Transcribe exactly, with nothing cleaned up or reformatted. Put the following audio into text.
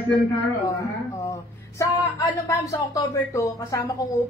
Carol, ha? Oo. Sa ano ma'am, sa October two, kasama kong.